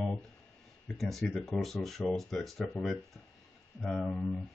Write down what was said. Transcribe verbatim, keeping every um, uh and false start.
You can see the cursor shows the extrapolate um,